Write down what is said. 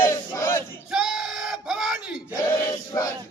Jai Bhavani.